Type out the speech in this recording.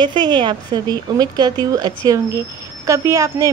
कैसे हैं आप सभी? उम्मीद करती हूँ अच्छे होंगे। कभी आपने